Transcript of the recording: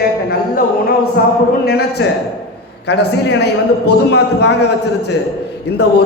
நல்ல உணவு சாப்பிடும்னு நினைச்சேன், கடைசியில் என்னை வந்து பொது மாத்து வாங்க வச்சிருச்சு. இந்த ஒரு